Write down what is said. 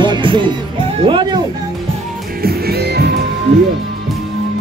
1, 2. Laju. Iya.